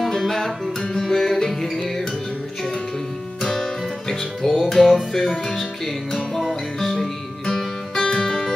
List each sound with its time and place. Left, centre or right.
0.1 s music: centre
4.1 s music: centre
7.9 s music: left